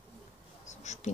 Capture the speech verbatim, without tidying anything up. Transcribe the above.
So,